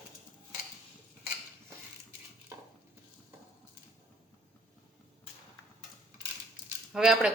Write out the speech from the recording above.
હવે આપણે